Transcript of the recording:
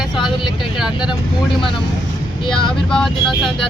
సాధులు లెక్క ఇక్కడ అందరం కూడి మనము ఈ ఆవిర్భావ దినోత్సవం.